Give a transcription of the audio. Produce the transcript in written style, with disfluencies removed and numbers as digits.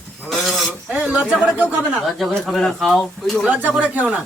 লজ্জা করে কেউ খাবে না। লজ্জা করে খাবে না, খাও। লজ্জা করে খেও না।